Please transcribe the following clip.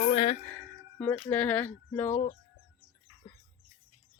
นะคะ น้อง